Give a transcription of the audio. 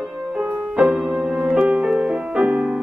(no speech)